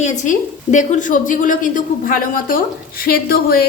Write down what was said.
নিয়েছি। দেখুন সবজিগুলো কিন্তু খুব ভালো মতো সেদ্ধ হয়ে